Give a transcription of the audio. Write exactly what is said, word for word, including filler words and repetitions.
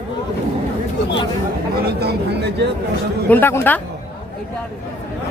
কোনটা কোনটা?